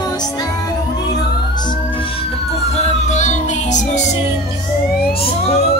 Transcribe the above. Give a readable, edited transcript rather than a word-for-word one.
Están unidos, empujando al mismo sitio. Solo.